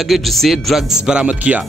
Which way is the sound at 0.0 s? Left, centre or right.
Centre.